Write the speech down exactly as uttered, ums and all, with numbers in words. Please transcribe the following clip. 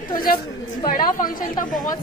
तो जब बड़ा फंक्शन था बहुत।